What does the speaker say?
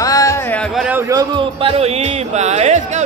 Ai, agora é o jogo para o ímpar. Esse que é o